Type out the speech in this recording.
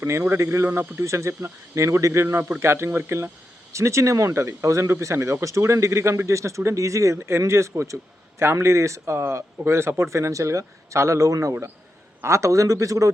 నేను కూడా డిగ్రీలో ఉన్నప్పుడు ట్యూషన్ చెప్పిన, నేను కూడా డిగ్రీలో ఉన్నప్పుడు క్యాటరింగ్ వర్క్ వెళ్ళిన. చిన్న చిన్న అమౌంట్ అది 1000 రూపీస్ అనేది. ఒక student, degree complete చేసిన స్టూడెంట్ ఈజీగా ఎర్న్ చేసుకోవచ్చు. ఫ్యామిలీ ఒకవేళ సపోర్ట్ ఫైనాన్షియల్గా చాలా లో ఉన్నా కూడా ఆ 1000 రూపీస్ కూడా.